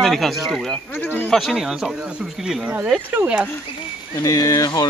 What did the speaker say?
Människans historia. Fascinerande sak. Jag tror du skulle gilla den. Ja, det tror jag. Den har